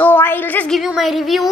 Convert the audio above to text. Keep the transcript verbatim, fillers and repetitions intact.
So I will just give you my review.